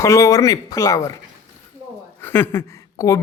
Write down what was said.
ફ્લોવર નહીં, ફ્લાવર. કોબી.